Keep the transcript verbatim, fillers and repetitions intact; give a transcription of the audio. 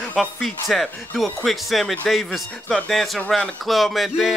My feet tap, do a quick Sammy Davis, start dancing around the club, man. Damn.